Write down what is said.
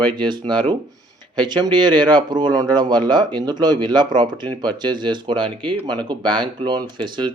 Provide చేస్తున్నారు. HMDA RERA approval ఉండడం వల్ల ఇందులో విల్లా ప్రాపర్టీని పర్చేస్ చేసుకోవడానికి మనకు bank loan facility.